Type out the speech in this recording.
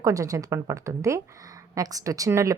కొంచెం చింతపండు పడుతుంది. నెక్స్ట్ చిన్న.